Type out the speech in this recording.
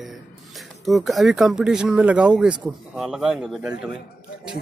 तो अभी कंपटीशन में लगाओगे इसको? हाँ, लगाएंगे अभी डेल्ट में।